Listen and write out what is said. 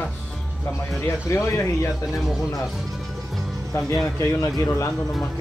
La mayoría criollas, y ya tenemos unas, también aquí hay una girolando, nomás que